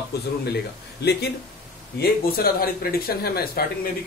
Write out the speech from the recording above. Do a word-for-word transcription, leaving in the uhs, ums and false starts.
आपको जरूर मिलेगा। लेकिन ये गोचर आधारित प्रेडिक्शन है, मैं स्टार्टिंग में भी।